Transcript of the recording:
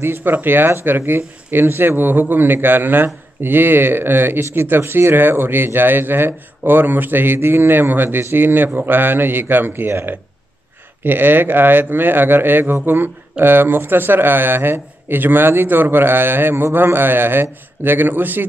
हदीस पर क़ियास करके इनसे वो हुक्म निकालना, ये इसकी तफसीर है और ये जायज़ है। और मुज्तहिदीन ने, मुहद्दिसीन ने, फ़ुक़हा ने ये काम किया है कि एक आयत में अगर एक हुक्म मुख्तसर आया है, इजमाली तौर पर आया है, मुबहम आया है, लेकिन उसी।